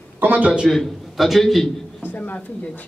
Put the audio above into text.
Comment tu as tué? Tu as tué qui? C'est ma fille.